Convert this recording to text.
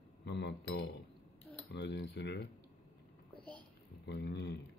ママと同じにする？これ。ここに。